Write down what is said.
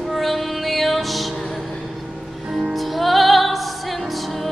From the ocean, tossed into.